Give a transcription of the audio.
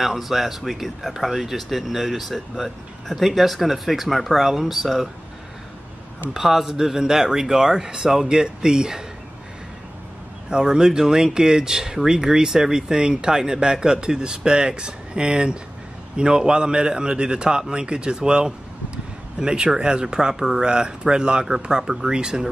Mountains last week. I probably just didn't notice it, but I think that's going to fix my problem, so I'm positive in that regard. So I'll remove the linkage, re-grease everything, tighten it back up to the specs, and you know what, while I'm at it, I'm going to do the top linkage as well and make sure it has a proper thread locker, proper grease in the